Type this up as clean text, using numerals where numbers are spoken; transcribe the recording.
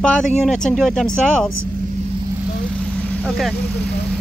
Buy the units and do it themselves? Okay.